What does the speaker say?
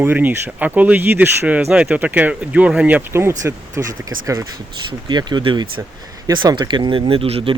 Вірніше. А коли їдеш, знаєте, отаке дьоргання, тому це теж таке скажуть, що як його дивитися. Я сам таке не дуже.